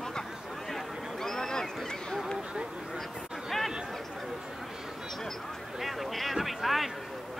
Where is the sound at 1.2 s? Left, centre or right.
Centre.